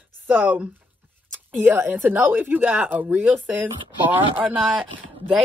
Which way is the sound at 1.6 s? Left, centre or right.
Right.